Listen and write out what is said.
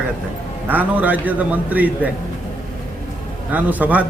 ಆಗತ್ತೆ. ನಾನು ರಾಜ್ಯದ ಮಂತ್ರಿ ಇದ್ದೆ, ನಾನು ಸಭಾ.